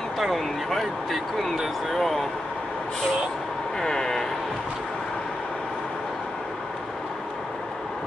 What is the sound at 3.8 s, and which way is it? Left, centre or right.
Speech, centre.